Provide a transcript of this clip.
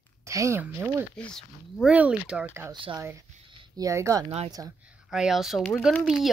Damn, it's really dark outside. Yeah, it got nighttime. Alright, y'all, so we're gonna be